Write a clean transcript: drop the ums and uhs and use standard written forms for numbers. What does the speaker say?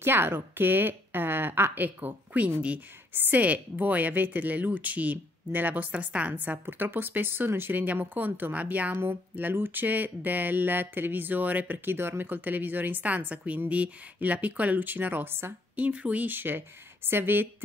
Chiaro che, ecco, quindi se voi avete le luci nella vostra stanza, purtroppo spesso non ci rendiamo conto, ma abbiamo la luce del televisore per chi dorme col televisore in stanza, quindi la piccola lucina rossa influisce. Se avete